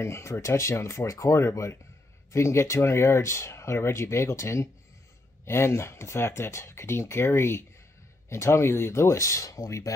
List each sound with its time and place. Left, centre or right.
0.0 s speech: left